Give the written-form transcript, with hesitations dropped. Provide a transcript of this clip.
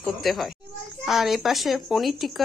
করতে হয়। আর এপাশে পনির টিক্কা।